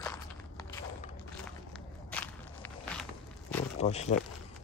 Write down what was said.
No torchlight.